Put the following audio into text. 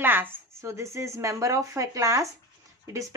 Class. So this is member of a class. It is